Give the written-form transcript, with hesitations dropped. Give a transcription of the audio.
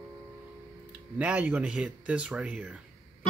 Now you're going to hit this right here.